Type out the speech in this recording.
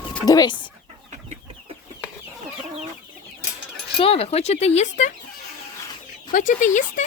Дивись. Що ви, хочете їсти? Хочете їсти?